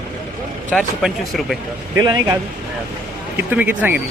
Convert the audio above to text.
425 रुपये. दिला नाही का अजून? किती तुम्ही किती सांगितले?